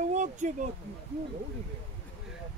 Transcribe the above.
Łokcie wodni, kurwa.